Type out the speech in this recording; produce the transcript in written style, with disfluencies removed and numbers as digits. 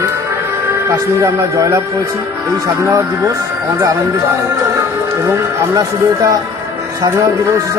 কাশ্মীরে আমরা জয়লাভ করেছি। এই স্বাধীনতা দিবস আমাদের আনন্দের দিবস এবং আমরা শুধু এটা স্বাধীনতা দিবস হিসাবে।